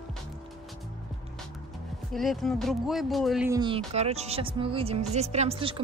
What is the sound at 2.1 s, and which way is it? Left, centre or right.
Speech, centre.